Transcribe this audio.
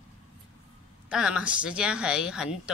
当然嘛，时间还很短。